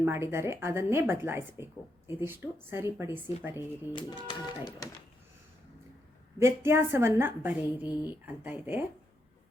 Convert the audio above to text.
ಮಾಡಿದ್ದಾರೆ ಅದನ್ನೇ ಬದಲಾಯಿಸಬೇಕು. ಇದಿಷ್ಟು ಸರಿಪಡಿಸಿ ಬರೆಯಿರಿ ಅಂತ ಇರೋದು. ವ್ಯತ್ಯಾಸವನ್ನು ಬರೆಯಿರಿ ಅಂತ ಇದೆ.